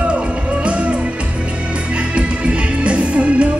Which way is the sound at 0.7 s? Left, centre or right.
Right.